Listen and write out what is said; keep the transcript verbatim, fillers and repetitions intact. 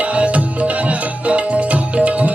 सुंदर.